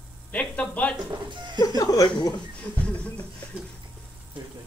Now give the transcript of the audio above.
Lick the button. Like what?